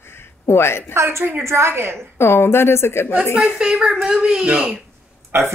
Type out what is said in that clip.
What? How to Train Your Dragon. Oh, that is a good movie. That's my favorite movie. No. I